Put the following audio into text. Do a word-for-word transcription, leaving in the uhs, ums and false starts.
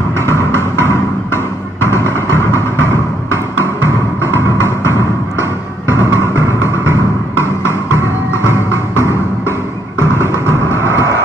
(no speech)